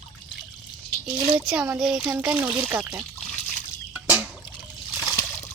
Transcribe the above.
এগুলো হচ্ছে আমাদের এখানকার নদীর কাঁকড়া।